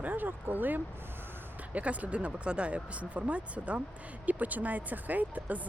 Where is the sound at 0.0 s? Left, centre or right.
Right.